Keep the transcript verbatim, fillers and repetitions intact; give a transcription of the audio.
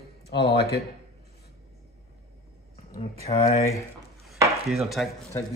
I like it. Okay. Here's, I'll take, take